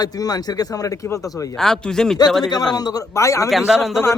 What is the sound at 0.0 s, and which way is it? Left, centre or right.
A man's voice, left.